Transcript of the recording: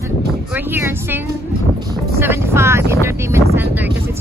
We're here in Scene 75 Entertainment Center because it's